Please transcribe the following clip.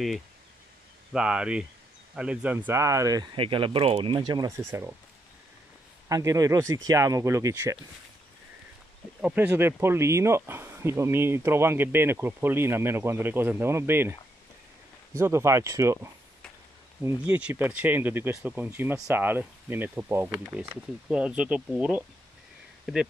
Vari, alle zanzare, ai calabroni, mangiamo la stessa roba. Anche noi rosicchiamo quello che c'è. Ho preso del pollino, io mi trovo anche bene col pollino, almeno quando le cose andavano bene. Di solito faccio un 10% di questo concime a sale, ne metto poco di questo, azoto puro, ed è.